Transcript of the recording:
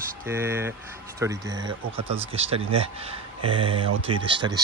して、一人でお片付けしたりね、お手入れしたり。